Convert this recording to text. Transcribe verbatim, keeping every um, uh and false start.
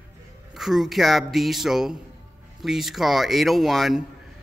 Crew cab diesel. Please call eight oh one,